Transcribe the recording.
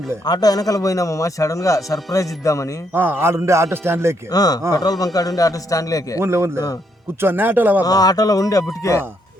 Auto వెనకాల పోయినామమ్మా, sudden గా surprise ఇద్దామని. ఆడుండే ఆటో స్టాండ్ లేకి. పెట్రోల్ బంక్ ఆడుండే ఆటో స్టాండ్ లేకే. ఊన్లే ఊన్లే, కూర్చోని ఆటోలో? ఆటోలో ఉండే అప్పటికే.